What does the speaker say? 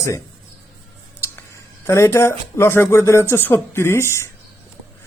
আছে? তাহলে এটা লসাগু করে দিলে হচ্ছে 36।